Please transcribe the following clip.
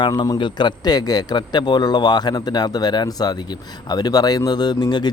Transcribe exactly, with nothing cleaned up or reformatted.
കാണണമെങ്കിൽ ക്രെറ്റയൊക്കെ, ക്രെറ്റ പോലുള്ള വാഹനത്തിനകത്ത് വരാൻ സാധിക്കും. അവർ പറയുന്നത് നിങ്ങൾക്ക്.